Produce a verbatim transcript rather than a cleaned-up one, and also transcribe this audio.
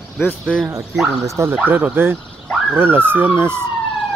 Desde aquí donde está el letrero de Relaciones.